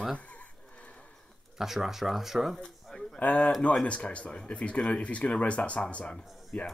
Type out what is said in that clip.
Ashura, Ashura, Ashura. Not in this case though. If he's gonna res that Sansan, yeah.